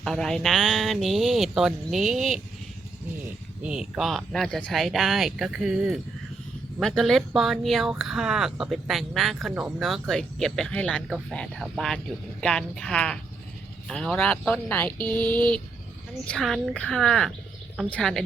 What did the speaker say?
อะไรนะนี่ต้นนี้ นี่ก็น่าจะใช้ได้ก็คือ มาร์กาเร็ตบอร์เนียวค่ะ ก็ไปแต่งหน้าขนมเนาะเคยเก็บไปให้ร้านกาแฟแถวบ้านอยู่เหมือนกันค่ะ เอาละต้นไหนอีกอัญชันค่ะอัญชัน